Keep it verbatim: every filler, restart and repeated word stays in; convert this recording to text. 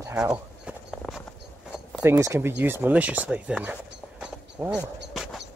How things can be used maliciously, then, well,